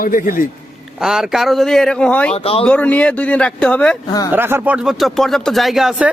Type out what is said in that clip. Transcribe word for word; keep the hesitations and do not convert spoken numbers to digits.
দেখি লিখ। আর কারো যদি এরকম হয়, আর কারো- গরু নিয়ে দুই দিন রাখতে হবে, হ্যাঁ। রাখার পর্যাপ্ত পর্যাপ্ত জায়গা আছে।